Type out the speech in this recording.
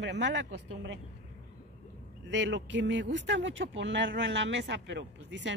Mala costumbre de lo que me gusta mucho ponerlo en la mesa, pero pues dicen.